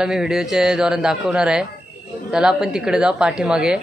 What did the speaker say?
मी व्हिडिओच्या द्वारा दाखवणार आहे. चला आपण तिकडे जाऊ पाठीमागे.